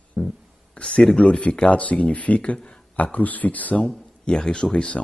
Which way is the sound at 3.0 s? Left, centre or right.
Left.